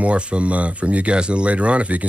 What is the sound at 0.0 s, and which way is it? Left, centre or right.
Speech, right.